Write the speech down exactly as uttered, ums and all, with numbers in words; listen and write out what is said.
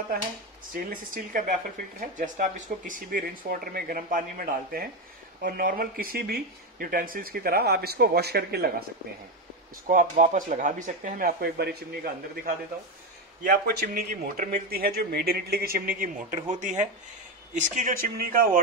आता है। Stainless steel का बैफल फिल्टर है। जस्ट आप इसको किसी भी रिंस वाटर में, गर्म पानी में डालते हैं और नॉर्मल किसी भी यूटेंसिल्स की तरह आप इसको वॉश करके लगा सकते हैं। इसको आप वापस लगा भी सकते हैं। मैं आपको एक बार चिमनी का अंदर दिखा देता हूँ। ये आपको चिमनी की मोटर मिलती है जो मेड इन इटली की चिमनी की मोटर होती है। इसकी जो चिमनी का।